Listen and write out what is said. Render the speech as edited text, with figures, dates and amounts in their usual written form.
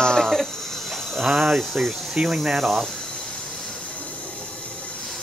So you're sealing that off.